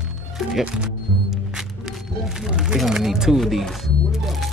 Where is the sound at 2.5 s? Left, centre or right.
Right.